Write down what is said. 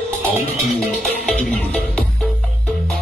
Audio Jungle.